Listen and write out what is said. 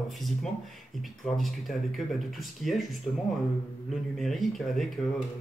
Physiquement, et puis de pouvoir discuter avec eux de tout ce qui est justement le numérique avec